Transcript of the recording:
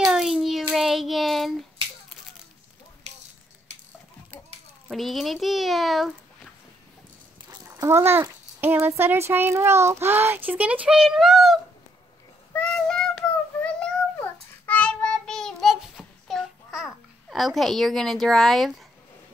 Showing you, Reagan. What are you gonna do? Hold on. Here, let's let her try and roll. She's gonna try and roll. Roll over, roll over. I will be next to her. Okay, you're gonna drive?